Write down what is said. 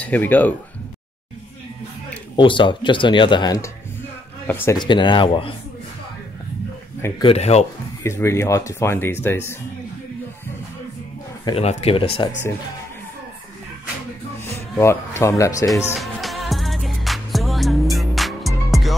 Here we go. Also, just on the other hand, like I said, it's been an hour, and good help is really hard to find these days. I'm gonna have to give it a saxing. Right, time lapse it is.